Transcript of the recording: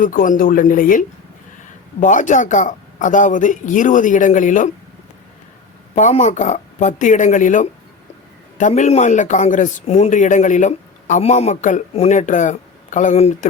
வந்துள்ள நிலையில் பாஜக அதாவது 20 இடங்களிலும், பாமக 10 இடங்களிலும், தமிழ் மாநில காங்கிரஸ் 3 இடங்களிலும், அம்மா மக்கள் முன்னேற்ற கழகத்தினுடைய.